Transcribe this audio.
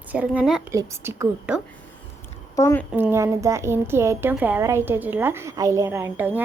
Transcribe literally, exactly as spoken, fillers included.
ചെറുങ്ങനെ ലിപ്സ്റ്റിക്കും ഇട്ടു. അപ്പം ഞാനിതാ എനിക്ക് ഏറ്റവും ഫേവറേറ്റ് ആയിട്ടുള്ള ഐലൈനറാണ് കേട്ടോ. ഞാൻ.